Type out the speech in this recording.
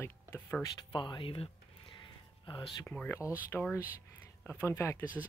Like the first five Super Mario All-Stars. Fun fact, this is